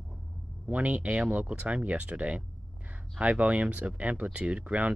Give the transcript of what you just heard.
1 a.m. local time yesterday. High volumes of amplitude ground.